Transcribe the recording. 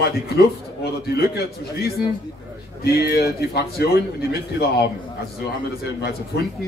Die Kluft oder die Lücke zu schließen, die die Fraktion und die Mitglieder haben. Also so haben wir das jedenfalls empfunden.